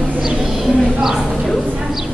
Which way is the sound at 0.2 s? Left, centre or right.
Centre.